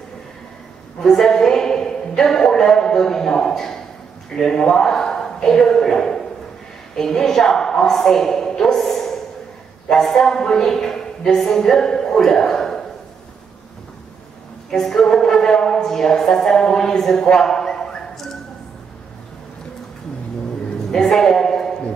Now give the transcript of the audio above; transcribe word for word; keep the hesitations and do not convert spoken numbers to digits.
Vous avez deux couleurs dominantes, le noir et le blanc. Et déjà, on sait tous la symbolique de ces deux couleurs. Qu'est-ce que vous pouvez en dire? Ça symbolise quoi? Les élèves.